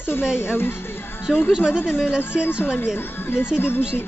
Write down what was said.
Sommeil, ah oui. Je recouche ma tête et mets la sienne sur la mienne. Il essaye de bouger.